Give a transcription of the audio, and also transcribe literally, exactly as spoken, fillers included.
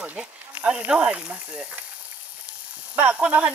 ね、あるのはあります。まあこの花。